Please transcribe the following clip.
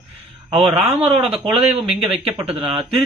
அவர் ராமரோட அந்த குலதெய்வம் எங்க வைக்கப்பட்டதுன்னா